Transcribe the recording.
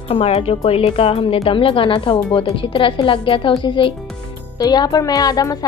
हमारा जो कोयले का हमने दम लगाना था वो बहुत अच्छी तरह से लग गया था उसी से ही। तो यहाँ पर मैं आधा मसाला।